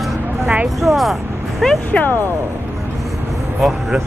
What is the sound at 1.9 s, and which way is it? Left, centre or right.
Speech, left.